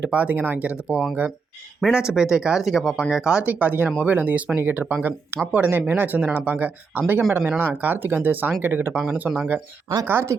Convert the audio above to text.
பார்த்தீங்கன்னா அங்கேருந்து போவாங்க. மீனாட்சி போய்த்து கார்த்திகை பார்ப்பாங்க. கார்த்திக் பார்த்தீங்கன்னா மொபைல் வந்து யூஸ் பண்ணிக்கிட்டு இருப்பாங்க. அப்போ உடனே மீனாட்சி வந்து நினைப்பாங்க, அம்பிகா மேடம் என்னன்னா கார்த்திக் வந்து சாங் கேட்டுக்கிட்டு இருப்பாங்கன்னு சொன்னாங்க. ஆனால் கார்த்திக்.